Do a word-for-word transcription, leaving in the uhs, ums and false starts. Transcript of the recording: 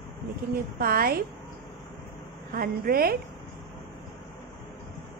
लिखेंगे five hundred.